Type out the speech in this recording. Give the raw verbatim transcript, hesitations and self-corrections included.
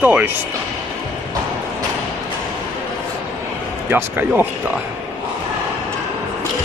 Toista. Jaska johtaa.